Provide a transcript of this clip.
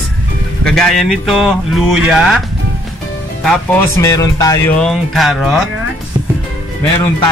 Kagaya nito, luya. Tapos meron tayong carrot. Meron